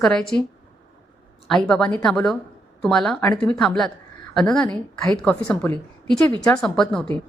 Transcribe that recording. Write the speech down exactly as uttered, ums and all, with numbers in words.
करायची? आईबाबांनी थांबवलं तुम्हाला आणि तुम्ही थांबलात. अनघाने घाईत कॉफी संपवली. तिचे विचार संपत नव्हते.